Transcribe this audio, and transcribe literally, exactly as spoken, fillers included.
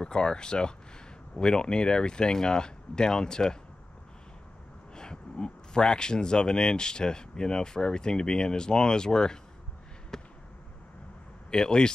Car, so we don't need everything uh, down to fractions of an inch to, you know, for everything to be in. As long as we're at least